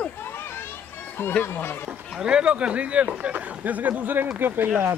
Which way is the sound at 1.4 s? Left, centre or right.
Left.